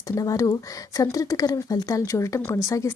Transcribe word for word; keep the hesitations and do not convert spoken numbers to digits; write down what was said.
వారు సంతృప్తికరమైన ఫలితాలను చూడటం కొనసాగిస్తారు.